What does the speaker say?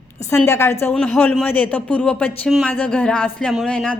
संध्याकाळचं ऊन हॉलमध्ये, तर पूर्व पश्चिम माझं घर असल्यामुळे ना.